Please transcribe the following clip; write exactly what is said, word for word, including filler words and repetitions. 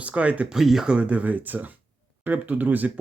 Пускайте, поїхали дивитися. Крипту, друзі.